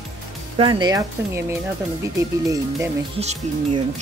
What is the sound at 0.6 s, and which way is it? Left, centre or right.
Speech, centre.